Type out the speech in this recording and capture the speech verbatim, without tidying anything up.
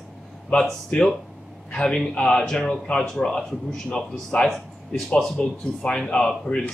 But still, having a general cultural attribution of the sites, it's possible to find a periodicity.